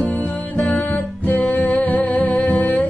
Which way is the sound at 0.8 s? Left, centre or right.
Left.